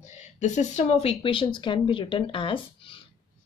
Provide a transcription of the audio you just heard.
The system of equations can be written as